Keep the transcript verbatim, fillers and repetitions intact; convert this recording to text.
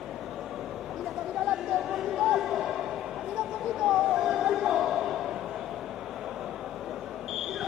Camina, camina adelante, un poquito. Camina un poquito.